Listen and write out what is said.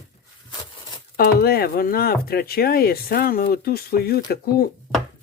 Але вона втрачає саме оту свою таку.